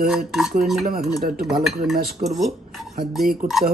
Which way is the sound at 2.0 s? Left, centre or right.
Right.